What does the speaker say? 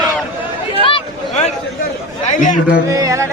Inverter.